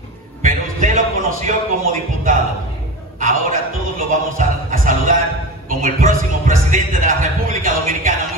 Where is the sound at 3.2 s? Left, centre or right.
Right.